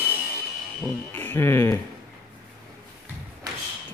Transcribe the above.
Okay.